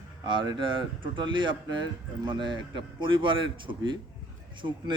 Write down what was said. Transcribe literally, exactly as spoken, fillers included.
আর এটা টোটালি আপনার মানে একটা পরিবারের ছবি, সুখ নেই।